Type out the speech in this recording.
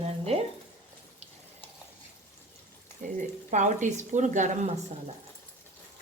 అండి. ఇది పావు టీ స్పూన్ గరం మసాలా.